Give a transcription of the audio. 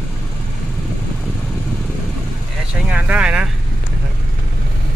แอร์ใช้งานได้นะครับ